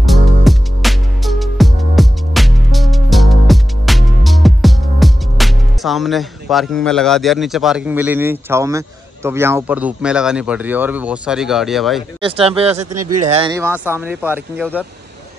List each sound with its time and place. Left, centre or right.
0.0 s music: centre
12.2 s speech: centre